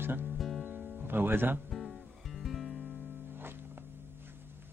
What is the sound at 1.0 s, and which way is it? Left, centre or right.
Speech, right.